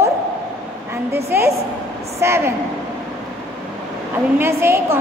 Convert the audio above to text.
And this is 7. अब इनमें से कौन